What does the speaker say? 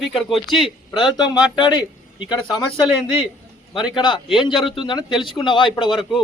ఇక్కడికి వచ్చి ప్రజలతో మాట్లాడి ఇక్కడ సమస్యలేంది, మరి ఇక్కడ ఏం జరుగుతుందని తెలుసుకున్నావా ఇప్పటి వరకు?